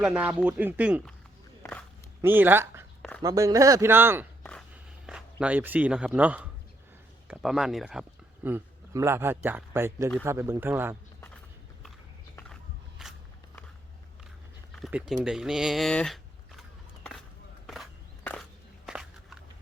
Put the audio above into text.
ละนาบูดอึ้งตึ้ง นี่ละ มาเบิ่งเด้อพี่น้อง นา FC นะครับเนาะ ก็ประมาณนี้แหละครับ อำลาพาจากไปเดี๋ยวจะพาไปเบิ่งทางล่าง เป็นจังไดเนี่ย